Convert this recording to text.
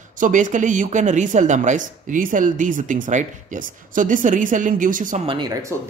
So basically you can resell them, right? Resell these things, right? Yes. So this reselling gives you some money, right? So